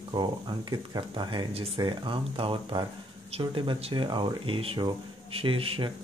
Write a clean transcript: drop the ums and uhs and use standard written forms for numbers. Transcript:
को अंकित करता है, जिसे आमतौर पर छोटे बच्चे और यीशु शीर्षक।